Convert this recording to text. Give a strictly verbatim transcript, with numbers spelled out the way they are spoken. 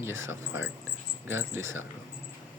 Changes of Heart, Godly Sorrow.